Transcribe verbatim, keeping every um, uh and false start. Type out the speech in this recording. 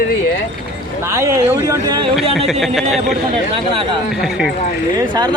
నాయే ఎవడి అంటే ఎవడి అన్నది నేనే పట్టుకుంటాడు నాకు నాక ఏ సరదా.